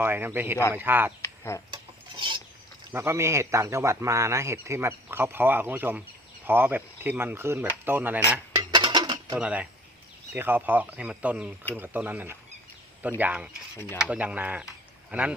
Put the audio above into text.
อยนั่นเป็นเห็ดธรรมชาติ ฮะ มันก็มีเห็ดต่างจังหวัดมานะ เห็ดที่แบบเขาเพาะอะคุณผู้ชม เพาะแบบที่มันขึ้นแบบต้นอะไรนะ ต้นอะไร ที่เขาเพาะที่มันต้นขึ้นกับต้นนั้นน่ะ ต้นยาง ต้นยาง ต้นยางนา อันนั้น